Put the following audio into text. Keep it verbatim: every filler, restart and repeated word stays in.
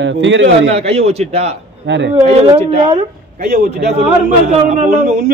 ஃபிகருக்கு வரியா? கையை வச்சுட்டா யாரு? கையை வச்சுட்டா கையை வச்சுட்டா சொல்லு. உண்மை உண்மை.